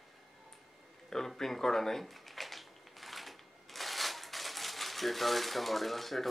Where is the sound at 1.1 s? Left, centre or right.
Centre.